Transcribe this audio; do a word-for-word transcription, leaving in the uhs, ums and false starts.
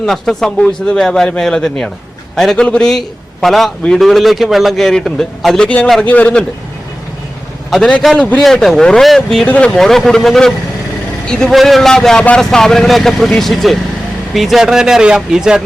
നഷ്ടം സംഭവിച്ചത് വ്യാപാര മേഖല തന്നെയാണ്. അതിനേക്കാൾ ഉപരി പല വീടുകളിലേക്കും വെള്ളം കയറിയിട്ടുണ്ട്. അതിലേക്ക് ഞങ്ങൾ ഇറങ്ങി വരുന്നുണ്ട്. അതിനേക്കാൾ ഉപരിയായിട്ട് ഓരോ വീടുകളും ഓരോ കുടുംബങ്ങളും ഇതുപോലെയുള്ള വ്യാപാര സ്ഥാപനങ്ങളെയൊക്കെ പ്രതീക്ഷിച്ച്, പി ചേട്ടൻ തന്നെ അറിയാം, ഈ ചേട്ടൻ.